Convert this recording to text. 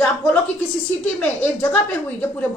आप बोलो कि किसी सिटी में एक जगह पे हुई, जो पूरे।